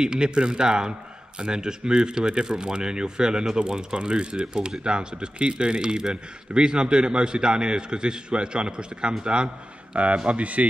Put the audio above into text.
Keep nipping them down and then just move to a different one, and you'll feel another one's gone loose as it pulls it down. So just keep doing it even. The reason I'm doing it mostly down here is because this is where it's trying to push the cams down. Obviously,